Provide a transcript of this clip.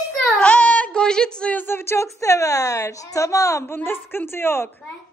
Aa, Gojitsu Yusuf çok sever. Tamam, bunda sıkıntı yok.